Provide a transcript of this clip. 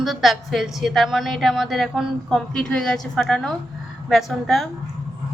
সুন্দর দাগ ফেলছে, তার মানে এটা আমাদের এখন কমপ্লিট হয়ে গেছে ফাটানো বেসনটা।